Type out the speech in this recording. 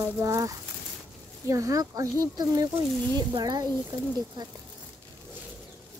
बाबा, यहाँ कहीं तो मेरे को ये बड़ा एकन दिखा था।